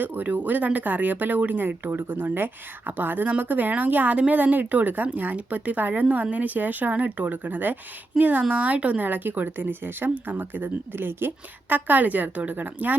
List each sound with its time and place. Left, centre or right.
0.0 s speech: right
11.7 s speech: right